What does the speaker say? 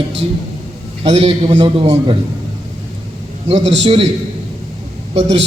മാറ്റി അതിലേക്ക് മുന്നോട്ട് പോകാൻ കഴിയും. ഇപ്പോൾ തൃശ്ശൂരിൽ.